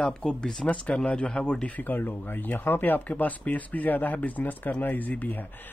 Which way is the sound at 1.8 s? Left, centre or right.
Left.